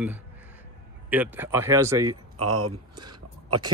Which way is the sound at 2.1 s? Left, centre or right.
Right.